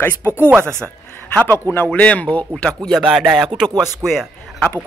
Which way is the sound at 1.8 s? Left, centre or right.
Centre.